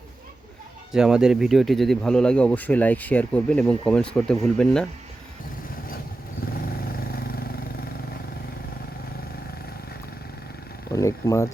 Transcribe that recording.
যে আমাদের ভিডিওটি যদি ভালো লাগে অবশ্যই লাইক শেয়ার করবেন এবং কমেন্টস করতে ভুলবেন না। অনেক মাছ।